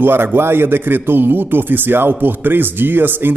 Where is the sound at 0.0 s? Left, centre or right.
Right.